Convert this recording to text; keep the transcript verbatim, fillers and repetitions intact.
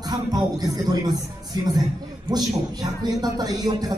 カンパを受け付けております。すいません。もしもひゃくえんだったらいいよって方。